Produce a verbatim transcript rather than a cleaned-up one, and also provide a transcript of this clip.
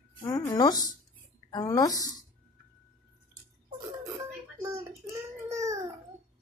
Hmm, nose? Ang nose?